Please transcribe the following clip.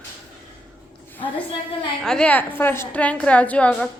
ಅದೇ first rank Raju ಆಗಕ್ಕೆ.